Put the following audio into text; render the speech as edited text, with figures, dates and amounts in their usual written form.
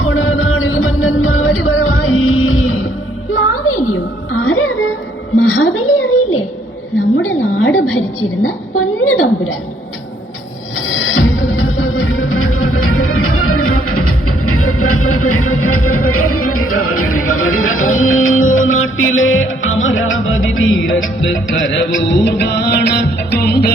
നാളിൽ മന്നൻ മാവലി വരവായി. മാവേലിയോ? ആരാ അത്? മഹാബലി അറിയില്ലേ? നമ്മുടെ നാട് ഭരിച്ചിരുന്ന പൊന്നു തമ്പുരാൻ. കൊങ്ങു നാട്ടിലെ അമരാവതി തീരത്ത് കരവൂർവാണ.